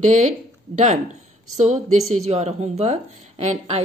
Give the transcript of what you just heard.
Did, done. So this is your homework and I